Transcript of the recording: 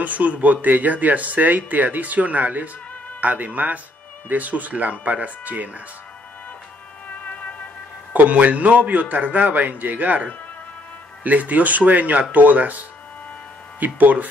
Sus botellas de aceite adicionales, además de sus lámparas llenas. Como el novio tardaba en llegar, les dio sueño a todas y por